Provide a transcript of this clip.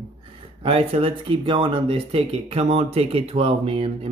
All right, so let's keep going on this ticket. Come on, ticket 12, man.